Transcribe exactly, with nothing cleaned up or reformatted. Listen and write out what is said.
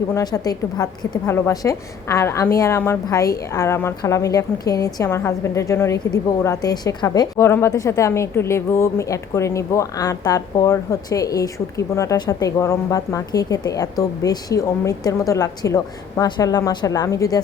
বোনার সাথে একটু ভাত খেতে ভালোবাসে। আর আমি আর আমার ভাই আর আমার খালা মিলে এখন খেয়ে নিচ্ছি। আমার হাজব্যান্ডের জন্য রেখে দিব, ও রাতে এসে খাবে। গরম ভাতের সাথে আমি একটু লেবু অ্যাড করে নিব। আর তারপর হচ্ছে এই শুটকি বোনাটার সাথে গরম ভাত মাখিয়ে খেতে এত বেশি অমৃতের মতো লাগছিল, মাশাল্লাহ মাশাল্লাহ। আমি যদি।